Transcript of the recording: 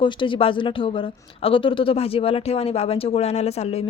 गोष्ट जी बाजूला ठेव बरं. अगोदर तो तो भाजीपाला ठेव आणि बाबांच्या गोळ्या आणायला चाललो आहे मी.